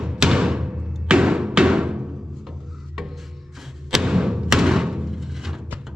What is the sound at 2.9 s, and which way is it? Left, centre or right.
Music, centre.